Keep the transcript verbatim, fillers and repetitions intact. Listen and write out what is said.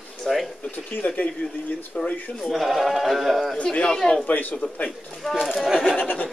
Sorry? The tequila gave you the inspiration, or Uh, the alcohol base of the paint? Rather.